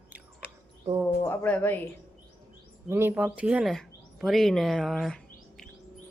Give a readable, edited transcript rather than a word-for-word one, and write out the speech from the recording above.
તો આપણે ભાઈ મિની પંપથી છે ને ભરીને.